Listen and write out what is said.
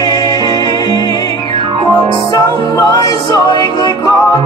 Cuộc sống mới rồi người con.